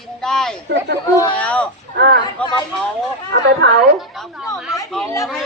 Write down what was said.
กินได้แล้ว ก็มาเผา เอาไปเผา ครับเผาให้